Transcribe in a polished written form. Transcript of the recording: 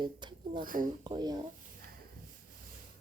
퇴근하고 올 거야.